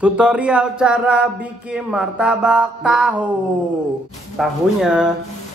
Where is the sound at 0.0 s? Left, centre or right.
Centre.